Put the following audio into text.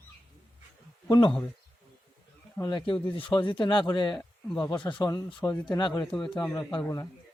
পূর্ণ হবে। নাহলে কেউ যদি সহযোগিতা না করে বা প্রশাসন সহযোগিতা না করে তবে তো আমরা পারবো না।